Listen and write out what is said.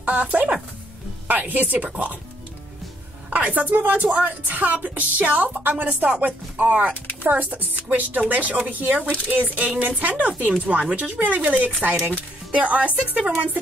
Flavor. All right, he's super cool. All right, so let's move on to our top shelf. I'm going to start with our first Squishdelish over here, which is a Nintendo themed one, which is really, really exciting. There are 6 different ones to